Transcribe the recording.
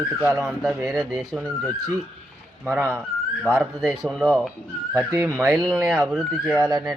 జీవితకాలం అంతా వేరే దేశం నుంచి వచ్చి మన భారతదేశంలో ప్రతి మహిళల్ని అభివృద్ధి చేయాలనే.